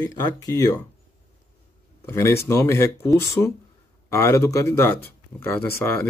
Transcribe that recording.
aqui, ó. Tá vendo esse nome? Recurso área do candidato. No caso,